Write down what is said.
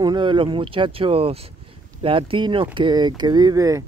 Uno de los muchachos latinos que vive.